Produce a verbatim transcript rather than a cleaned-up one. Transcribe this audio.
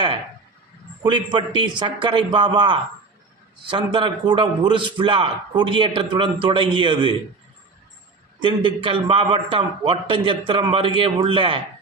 குளிப்பட்டி சர்க்கரை பாபா சந்தனக்கூடம் உருஸ் விழா கொடியேற்றத்துடன் தொடங்கியது. திண்டுக்கல் மாவட்டம் ஒட்டன்சத்திரம் அருகே உள்ள.